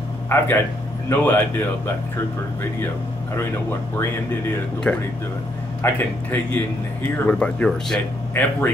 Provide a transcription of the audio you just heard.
I've got no idea about Trooper's video. I don't even know what brand it is or what he's doing. I can tell you in here. What about yours? That every